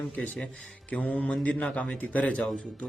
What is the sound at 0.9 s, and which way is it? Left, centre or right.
A man's voice, left.